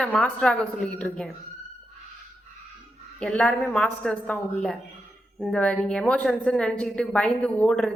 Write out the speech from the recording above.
நான் மாஸ்டராக சொல்லிக்கிட்டு இருக்கேன். எல்லாருமே மாஸ்டர்ஸ் தான் உள்ள. இந்த நீங்கள் எமோஷன்ஸுன்னு நினச்சிக்கிட்டு பயந்து ஓடுறது.